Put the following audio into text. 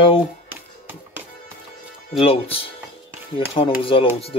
Jew l-oats. Jien ħa nuża l-oats.